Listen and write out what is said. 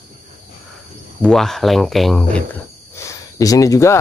Buah lengkeng gitu. Di sini juga